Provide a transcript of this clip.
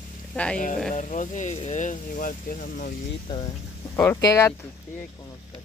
Ay, la Rosy es igual que esa novillita, ¿verdad? ¿Por qué, gato? Chiquitilla y con los